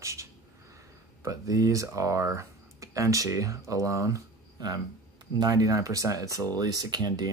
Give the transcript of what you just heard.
But these are Enchi alone, and I'm 99% it's the Lisa Candina.